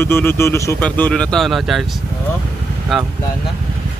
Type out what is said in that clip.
Dulo, dulo, super dulo na to, no, Charles? Oo. Ah. Wala na.